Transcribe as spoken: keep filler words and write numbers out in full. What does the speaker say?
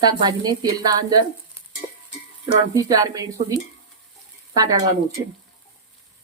શાકભાજીને તેલના અંદર ત્રણથી ચાર મિનિટ સુધી સાંતળવાનું છે.